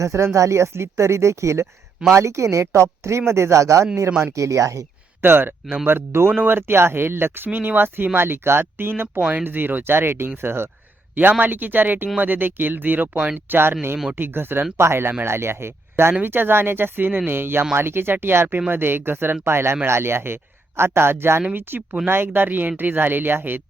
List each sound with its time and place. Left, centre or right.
0.0 s speech: right
5.2 s speech: right
11.1 s speech: right
13.1 s speech: right
13.5 s speech: right
16.2 s speech: right
21.5 s speech: right